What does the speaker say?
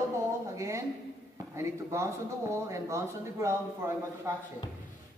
Ball again. I need to bounce on the wall and bounce on the ground before I'm going to catch it.